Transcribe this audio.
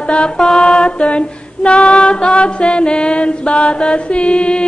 A pattern, not odds and ends, but a